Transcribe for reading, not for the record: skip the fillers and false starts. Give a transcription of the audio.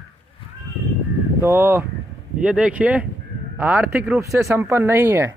तो ये देखिए, आर्थिक रूप से संपन्न नहीं है।